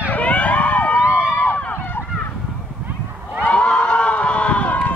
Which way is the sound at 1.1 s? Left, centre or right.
Left.